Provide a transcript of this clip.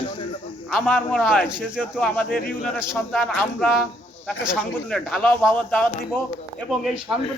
আমার মনে হয় সে যেহেতু আমাদের ইউনিয়নের সন্তান, আমরা তাকে সংবর্ধনা ঢালাও ভাবে দাওয়াত দিব এবং এই সংবর্ধনা।